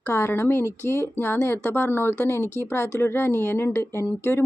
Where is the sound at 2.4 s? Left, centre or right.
Right.